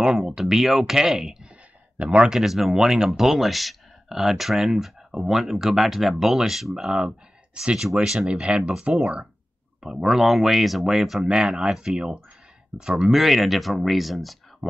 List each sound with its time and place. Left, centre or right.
0.0 s speech: centre
12.7 s speech: right
13.1 s speech: centre